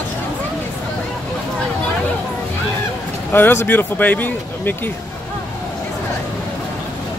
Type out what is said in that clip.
Oh, there's a beautiful baby, Mickey.